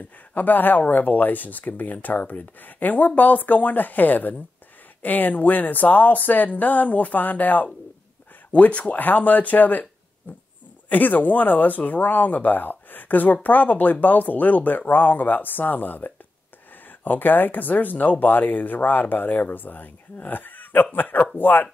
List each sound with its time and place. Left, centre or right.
0.0 s speech: left
10.9 s speech: left